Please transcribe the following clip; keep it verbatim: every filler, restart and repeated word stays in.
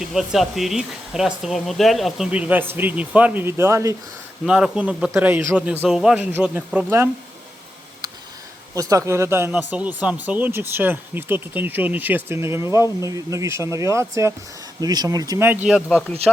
двадцятий рік, рестова модель, автомобіль весь в рідній фарбі, в ідеалі. На рахунок батареї жодних зауважень, жодних проблем. Ось так виглядає на сал- сам салончик. Ще ніхто тут нічого не чистив, не вимивав. Нові- Новіша навігація, новіша мультимедіа, два ключа.